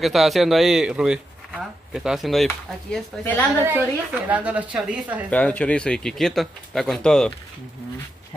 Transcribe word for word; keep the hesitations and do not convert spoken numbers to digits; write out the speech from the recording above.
¿Qué estás haciendo ahí, Rubí? ¿Ah? ¿Qué estás haciendo ahí? Aquí estoy pelando el chorizo. Pelando los chorizos. Pelando el chorizo y Kikito está con todo. Uh-huh.